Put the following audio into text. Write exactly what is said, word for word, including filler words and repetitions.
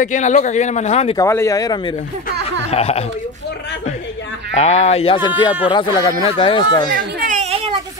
¿Quién es la loca que viene manejando? Y cabal ella era, mire. Un porrazo, dije ya. Ah, ya sentía el porrazo de la camioneta esta. Mire, ella es la que se